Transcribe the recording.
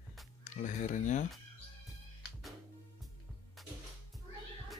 Lehernya.